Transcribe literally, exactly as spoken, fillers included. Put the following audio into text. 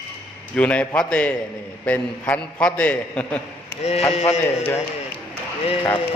อยู่ในพอดเดย์นี่เป็นพันพอดเดย์ พันพอดเดย์ใช่ไหม ครับ.